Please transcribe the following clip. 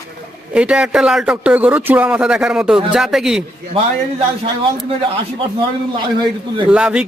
এটা একটা লাল টকটকে গরু, চূড়া মাথা দেখার মতো। যাতে কি? ভাই, এই যে সাইওয়াল, কিন্তু এটা 80% হবে, কিন্তু লাভ হয় একটু তুলে। লাভি।